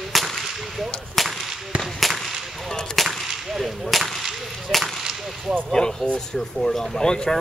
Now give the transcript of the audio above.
Get a holster for it on my.